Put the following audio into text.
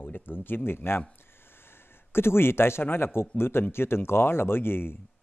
Để cưỡng chiếm Việt Nam. Kính thưa quý vị, tại sao nói là cuộc biểu tình chưa từng có là bởi vì